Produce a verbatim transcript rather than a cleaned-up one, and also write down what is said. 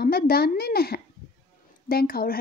මම දන්නේ නැහැ. දැන් කවුරු.